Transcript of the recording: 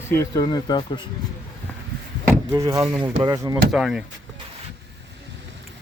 З цієї сторони також в дуже гарному збереженому стані.